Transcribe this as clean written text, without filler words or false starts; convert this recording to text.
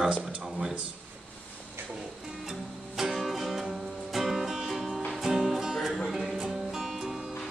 By Tom Waits. Cool. Very quickly.